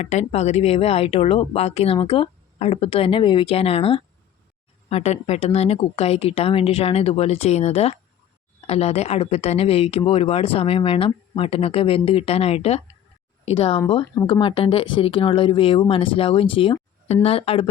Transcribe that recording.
Mutton പകുതി വേവേ ആയിട്ടുള്ളൂ. ബാക്കി നമുക്ക് അടുപ്പത്ത് തന്നെ വേവിക്കാനാണ്. മട്ടൻ പെട്ടെന്ന് തന്നെ കുക്കായി കിട്ടാൻ വേണ്ടിയിട്ടാണ് ഇതുപോലെ ചെയ്യുന്നത്. അല്ലാതെ അടുപ്പിൽ തന്നെ വേവിക്കുമ്പോൾ ഒരുപാട് സമയം വേണം മട്ടനൊക്കെ വെന്ത് കിട്ടാനായിട്ട്. ഇതാകുമ്പോൾ നമുക്ക് മട്ടന്റെ ശരിക്കുമുള്ള ഒരു വേവ് മനസ്സിലാവുകയും ചെയ്യും. എന്നാൽ അടുപ്പത്ത്.